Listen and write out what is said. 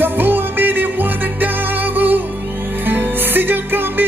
Tambua mimi ni mwanadamu, sijakamilika.